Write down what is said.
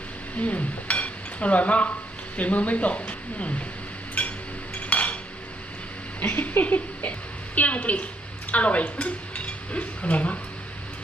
อืม อร่อยมากฝีมือไม่ตก เกลี้ยงกริบอร่อย อร่อยมาก